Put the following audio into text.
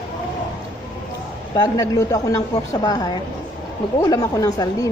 Pag nagluto ako ng pork sa bahay, mag-ulam ako ng sardinas.